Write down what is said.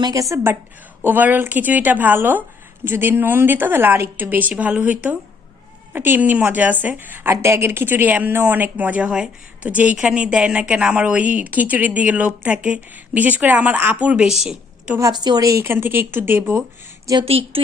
গেছে, but overall খিচুড়িটা ভালো। যদি নুন দিত তাহলে আর একটু বেশি ভালো হইতো, বাট এমনি মজা আছে। আর ড্যাগের খিচুড়ি এমনিও অনেক মজা হয়, তো যেইখানেই দেয় না কেন আমার ওই খিচুড়ির দিকে লোভ থাকে, বিশেষ করে আমার আপুর বেশি। তো ভাবছি ওরে এইখান থেকে একটু দেবো, যেহেতু একটু।